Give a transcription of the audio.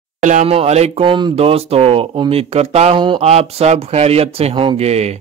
अस्सलामुअलैकुम दोस्तों, उम्मीद करता हूँ आप सब खैरियत से होंगे।